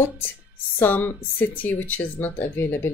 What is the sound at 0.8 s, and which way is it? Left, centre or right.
Speech, left.